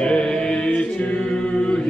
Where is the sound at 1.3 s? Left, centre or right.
Left.